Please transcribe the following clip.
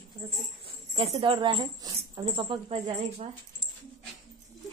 कैसे दौड़ रहा है अपने पापा के पास जाने के बाद।